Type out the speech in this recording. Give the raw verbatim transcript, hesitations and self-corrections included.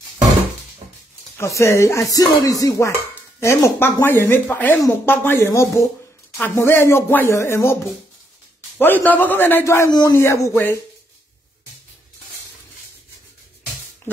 Because uh, I see no reason why. Eh mo pa gwan ye me pa eh mo pa gwan ye mo bo. Agbon be enyo gwan ye e mo bo. What you know go na do I won here everywhere.